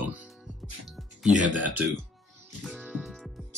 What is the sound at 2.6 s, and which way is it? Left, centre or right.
Music, centre.